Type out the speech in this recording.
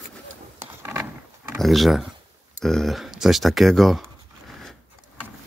Także coś takiego.